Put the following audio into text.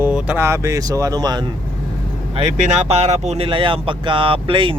Travis o ano man, ay pinapara po nila yan pagka plain.